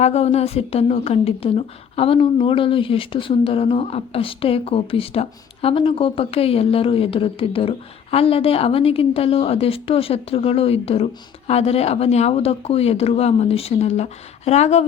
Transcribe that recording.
ರಾಘವನ ಸಿಟ್ಟನ್ನು ಕಂಡಿದ್ದನು. ಅವನು ನೋಡಲು ಎಷ್ಟು ಸುಂದರನೋ ಅಷ್ಟೇ ಕೋಪಿಷ್ಟ. ಅವನ ಕೋಪಕ್ಕೆ ಎಲ್ಲರೂ ಹೆದರುತ್ತಿದ್ದರು. ಅಲ್ಲದೆ ಅವನಿಗಿಂತಲೂ ಅದೆಷ್ಟೋ ಶತ್ರುಗಳು ಇದ್ದರು. ಆದರೆ ಅವನ್ಯಾವುದಕ್ಕೂ ಹೆದರುವ ಮನುಷ್ಯನಲ್ಲ. ರಾಘವ್.